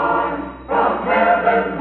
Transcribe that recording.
From heaven.